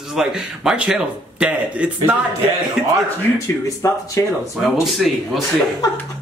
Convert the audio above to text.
It's like, my channel's dead. It's not dead. It's YouTube. It's not the channel. It's well, we'll see. We'll see.